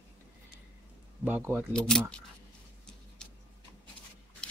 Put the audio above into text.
Bago at luma.